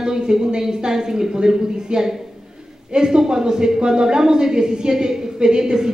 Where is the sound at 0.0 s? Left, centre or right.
Right.